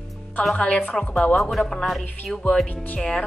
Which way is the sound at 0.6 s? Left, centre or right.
Left.